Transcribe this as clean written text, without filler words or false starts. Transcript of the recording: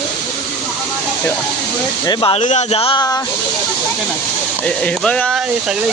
हे बाळूदा जा. हे बघा, हे सगळे.